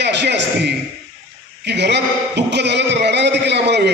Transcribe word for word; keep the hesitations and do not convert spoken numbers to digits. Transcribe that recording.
अशी असती की घरात दुःख झालं तर रडायला देखील आम्हाला वेळ.